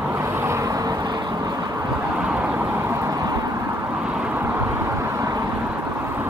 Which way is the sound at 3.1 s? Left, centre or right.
Right.